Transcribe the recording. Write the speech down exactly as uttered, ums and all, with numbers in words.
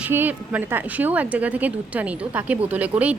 সে মানে তা সেও এক জায়গা থেকে দুধটা নিত, তাকে বোতলে করেই।